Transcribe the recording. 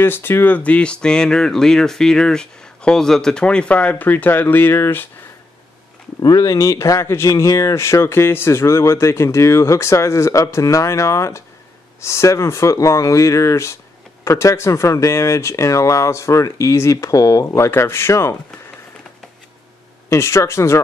Just two of the standard leader feeders. Holds up to 25 pre-tied leaders. Really neat packaging here. Showcases really what they can do. Hook sizes up to 9/0, 7 foot long leaders. Protects them from damage and allows for an easy pull like I've shown. Instructions are